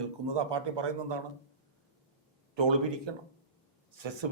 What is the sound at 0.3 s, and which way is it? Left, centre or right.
Speech, right.